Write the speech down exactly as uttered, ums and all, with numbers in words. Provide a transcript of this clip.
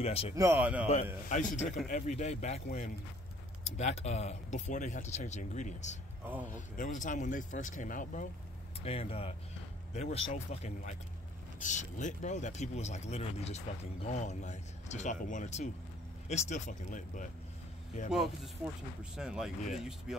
That shit. No, no. yeah. But I used to drink them every day back when, back uh before they had to change the ingredients. Oh, okay. There was a time when they first came out, bro, and uh, they were so fucking like lit, bro, that people was like literally just fucking gone, like just Yeah. off of one or two. It's still fucking lit, but yeah. bro. Well, because it's fourteen percent. Like, Yeah. it used to be.